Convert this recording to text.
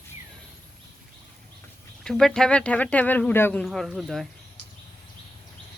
ঠেবে ঠেবে ঠেবে ঠেবে হুড়াগুন হর হুদয়।